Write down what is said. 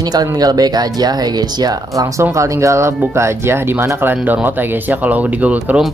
Ini kalian tinggal back aja ya guys ya. Langsung kalian tinggal buka aja di mana kalian download ya guys ya. Kalau di Google Chrome.